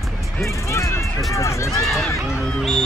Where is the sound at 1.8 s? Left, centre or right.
Centre.